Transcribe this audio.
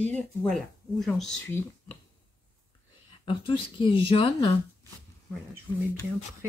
Voilà où j'en suis. Alors tout ce qui est jaune, voilà, je vous mets bien près.